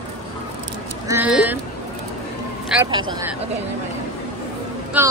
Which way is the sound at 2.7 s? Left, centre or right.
Centre.